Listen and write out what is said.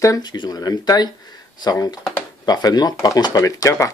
Parce qu'ils ont la même taille, ça rentre parfaitement. Par contre, je peux pas mettre qu'un par